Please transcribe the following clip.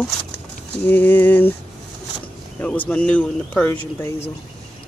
And that was my new in the Persian basil.